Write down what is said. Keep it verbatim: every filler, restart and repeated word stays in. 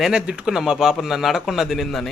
నేనే తిట్టుకున్నా మా పాప నన్ను అడగకుండా తినిందని.